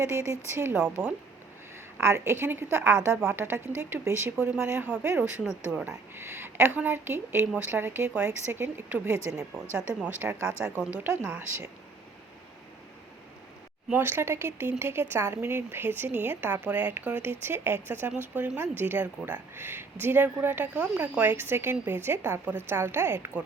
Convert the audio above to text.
দিয়ে দিচ্ছি লবণ। আর এখানে কিন্তু আদা বাটাটা কিন্তু একটু বেশি পরিমাণে হবে রসুনের তুলনায়। এখন আর কি এই মশলাটাকে কয়েক সেকেন্ড একটু ভেজে নেব, যাতে মশলার কাঁচা গন্ধটা না আসে। মশলাটাকে 3 থেকে 4 মিনিট ভেজে নিয়ে তারপরে অ্যাড করে দিচ্ছি 1 চা চামচ পরিমাণ জিরার গুঁড়া। জিরার গুঁড়াটাকেও আমরা কয়েক সেকেন্ড ভেজে তারপরে চালটা অ্যাড করব।